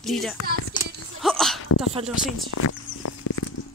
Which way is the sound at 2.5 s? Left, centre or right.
Left.